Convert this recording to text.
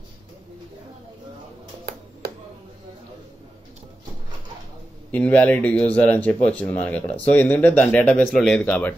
Invalid user అని చెప్పి వచ్చింది మనకి అక్కడ. సో ఎందుకంటే దాని డేటాబేస్లో లేదు కాబట్టి.